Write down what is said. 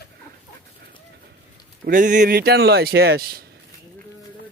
ওটা যদি রিটার্ন লয় শেষ।